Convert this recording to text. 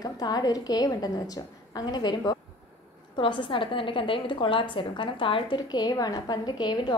താഴെ ഒരു കേവ് ഉണ്ടെന്ന് വെച്ചു. അങ്ങനെ വരുമ്പോൾ പ്രോസസ്സ് നടക്കുന്നുണ്ടെങ്കിൽ എന്തായാലും ഇത് കൊളാപ്സ് ആകും. കാരണം താഴത്തെ ഒരു കേവാണ്. അപ്പോൾ അതിന്റെ കേവിന്റെ